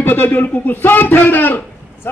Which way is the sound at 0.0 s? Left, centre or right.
Left.